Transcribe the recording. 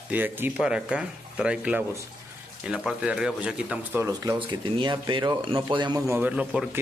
De aquí para acá trae clavos. En la parte de arriba pues ya quitamos todos los clavos que tenía, pero no podíamos moverlo porque